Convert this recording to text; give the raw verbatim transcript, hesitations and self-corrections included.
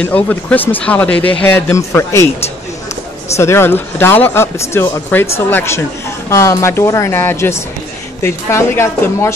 And over the Christmas holiday, they had them for eight. So they're a dollar up, but still a great selection. Um, my daughter and I just, they finally got the marshmallow.